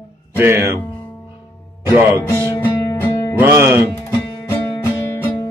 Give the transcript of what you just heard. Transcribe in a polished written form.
Damn drugs. Run.